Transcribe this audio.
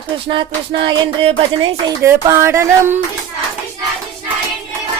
கிருஷ்ணா கிருஷ்ணா என்று பஜனை செய்து பாடணும்.